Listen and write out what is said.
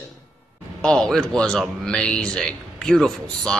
Oh, it was amazing. Beautiful sight.